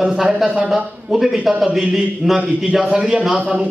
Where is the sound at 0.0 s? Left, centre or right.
Centre.